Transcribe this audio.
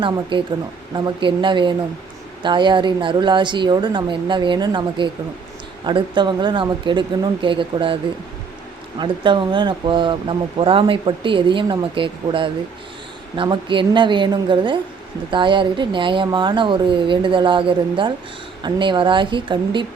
நாம் கேட்கணும். நமக்கு என்ன வேணும், தாயாரின் அருளாசியோடு நம்ம என்ன வேணும்னு நம்ம கேட்கணும். அடுத்தவங்களை நாம் கெடுக்கணும்னு கேட்கக்கூடாது. அடுத்தவங்க நம்ம பொறாமைப்பட்டு எதையும் நம்ம கேட்கக்கூடாது. நமக்கு என்ன வேணுங்கிறத இந்த தாயார்கிட்ட நியாயமான ஒரு வேண்டுதலாக இருந்தால் அன்னை வராகி கண்டிப்பாக.